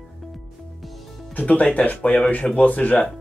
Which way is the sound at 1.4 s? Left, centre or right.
Left.